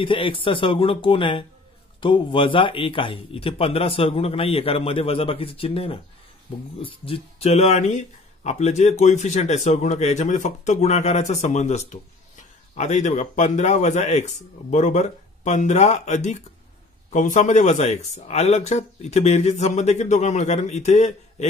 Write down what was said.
इथे एक्सचा सहगुणक कोण आहे? तो वजा 1 आहे. इथे 15 सहगुणक नाहीये, कारण मध्ये वजाबाकीचं चिन्ह आहे ना. मग जे चल आणि आपलं जे कोइफिशियंट आहे, सहगुणक आहे, याच्यामध्ये फक्त गुणाकाराचा संबंध असतो. आता इथे बघा, 15 वजा एक्स बरोबर 15 अधिक कंसामध्ये वजा एक्स. आलं लक्षात? इथे बेरजेचा संबंध आहे की दोघांमुळे, कारण इथे.